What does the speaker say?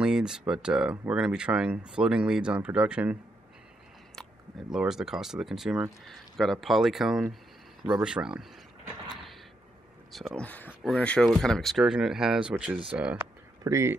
Leads, but we're going to be trying floating leads on production. It lowers the cost of the consumer. Got a polycone rubber surround. So we're going to show what kind of excursion it has, which is pretty